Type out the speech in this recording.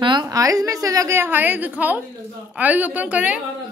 हाँ, आईज में चला गया। हाय दिखाओ, आईज ओपन करें।